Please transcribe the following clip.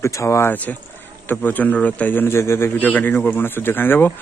একটু ছাওয়া আছে, তো প্রচণ্ড রোদ, তাই জন্য যেতে যেতে ভিডিও কন্টিনিউ করবো না। তো যেখানে যাবো।